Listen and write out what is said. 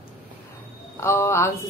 O, ang.